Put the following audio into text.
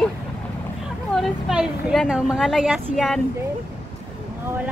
Puro spicy. Yan oh, mga layas yan.